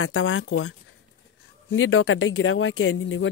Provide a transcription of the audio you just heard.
Mũrata wakwa. Niĩ ndoka ndaingĩra gwa Ken nĩguo.